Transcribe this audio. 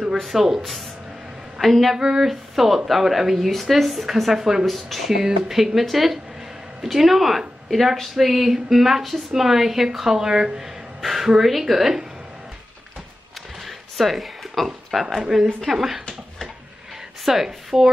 The results. I never thought I would ever use this because I thought it was too pigmented, but you know what? It actually matches my hair color pretty good. So, oh, it's bad I ruined this camera. So for